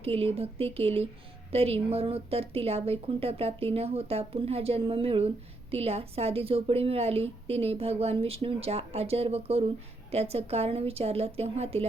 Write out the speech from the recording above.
केली, भक्ती केली, तरी मरणोत्तर तिला वैकुंठप्राप्ती न होता पुन्हा जन्म मिळून तिला साधी झोपडी मिळाली. तिने भगवान विष्णूंच्या आजर्व करून त्याचं कारण विचारलं तेव्हा तिला.